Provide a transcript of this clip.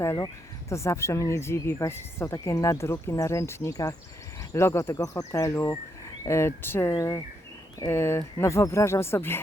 To zawsze mnie dziwi, właśnie są takie nadruki na ręcznikach, logo tego hotelu, czy no wyobrażam sobie.